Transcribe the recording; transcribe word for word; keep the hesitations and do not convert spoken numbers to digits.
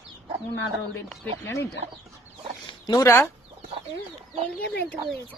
మూడు నాలుగు రోజులు తిని పెట్టినా తింటాడు. నువ్వురా? నేనే మెంతుకూర.